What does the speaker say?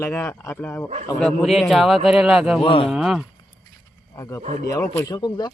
લાગે આપણા ગફુરે ચાવા કરે લાગે મને, હા. આ ગફર દેવડો પડશે કોક દા.